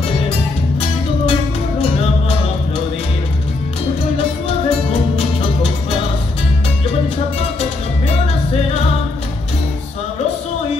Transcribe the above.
Y todo el pueblo la va a aplaudir, porque baila suave con mucho compás. Y a Zapata campeona será, sabroso y